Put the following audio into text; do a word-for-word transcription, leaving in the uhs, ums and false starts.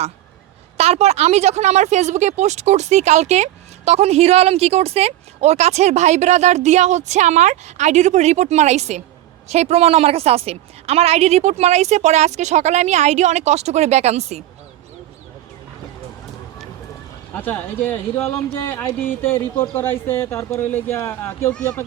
তারপর আমি যখন আমার ফেসবুকে পোস্ট করছি কালকে, তখন হিরো আলম কি করছে, ওর কাছের ভাই ব্রাদার দিয়া হচ্ছে আমার আইডির উপর রিপোর্ট মারাইছে। সেই প্রমাণ আমার কাছে আছে। আমার আইডি রিপোর্ট মারাইছে। পরে আজকে সকালে আমি আইডি অনেক কষ্ট করে ব্যাক আনছি। আচ্ছা, এই যে হিরো আলম যে আইডিতে রিপোর্ট করাইছে, তারপরে হইলে গিয়া আহ, কেউ কি আপনাকে